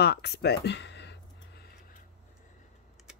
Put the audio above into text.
Box, but.